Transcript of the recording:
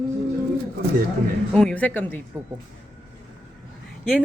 색감도 예쁘네. 요 색감도 이쁘고. 얘는.